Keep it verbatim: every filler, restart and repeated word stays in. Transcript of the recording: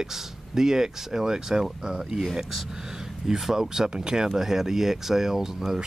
X, D X, L X, L, uh, E X. You folks up in Canada had E X Ls and other